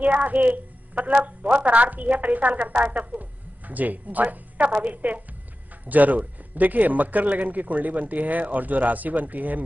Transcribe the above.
ये आगे मतलब बहुत शरारती है, परेशान करता है सबको। जी। और इसका भविष्य। जरूर। देखिए, मकर लगन की कुंडली बनती है और जो राशि बनती है।